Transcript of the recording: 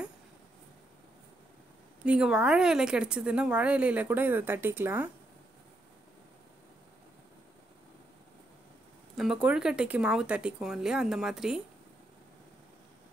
நீங்கள் வாழை இலை கிடச்சிதுன்னா வாழை இலையில் கூட இதை தட்டிக்கலாம். நம்ம கொழுக்கட்டைக்கு மாவு தட்டிக்குவோம் இல்லையா, அந்த மாதிரி.